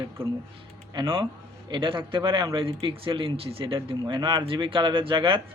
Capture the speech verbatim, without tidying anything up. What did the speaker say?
করবো। এন এটা থাকতে পারে, আমরা এই যে পিক্সেল ইঞ্চিস এটা দিব। এন আর জিবি কালারের জায়গা।